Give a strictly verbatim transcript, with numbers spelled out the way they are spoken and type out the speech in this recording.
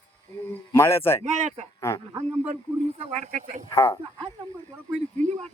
अं, माळ्याचा आहे. माळ्याचा. हा. आणि हा नंबर पूर्वीचा वारकाचा आहे. हा. तर हा नंबर थोडा पहिली जुनी वाट.